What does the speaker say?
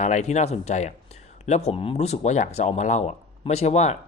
อะไรที่น่าสนใจอ่ะ แล้วผมรู้สึกว่าอยากจะเอามาเล่าอ่ะ ไม่ใช่ว่า